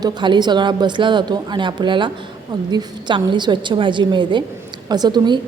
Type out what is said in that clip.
तो खाली सगळा बसला जातो आणि आपल्याला अगदी चांगली स्वच्छ भाजी मिळते. असं तुम्ही.